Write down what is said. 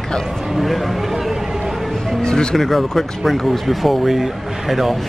So we're just going to grab a quick sprinkles before we head off.